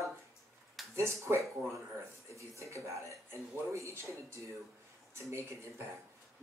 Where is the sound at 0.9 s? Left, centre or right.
Right.